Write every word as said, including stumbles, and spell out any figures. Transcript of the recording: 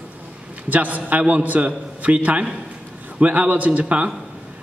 Just I want uh, free time. When I was in Japan,